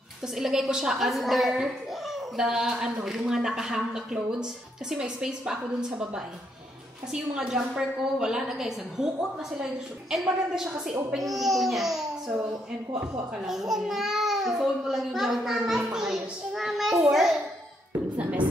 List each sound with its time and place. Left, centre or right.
0.4 s a child's voice: centre
12.9 s speech: right
13.5 s a child's voice: centre